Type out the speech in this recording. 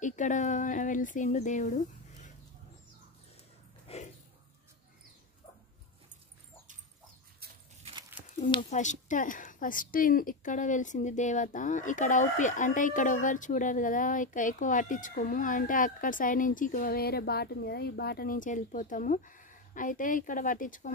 ఇక్కడ వెలిసిండు దేవుడు. ఫస్ట్ ఇక్కడ వెలిసింది దేవత. ఇక్కడ అంటే ఇక్కడ ఎవరు చూడరు కదా, ఇక్కడ ఎక్కువ పట్టించుకోము. అంటే అక్కడ సైడ్ నుంచి వేరే బాట ఉంది కదా, ఈ బాట నుంచి వెళ్ళిపోతాము. అయితే ఇక్కడ పట్టించుకోము.